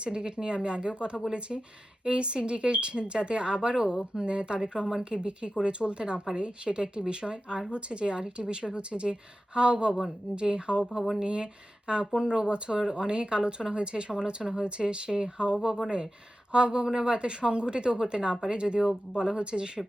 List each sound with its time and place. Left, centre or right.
0.0 s speech: right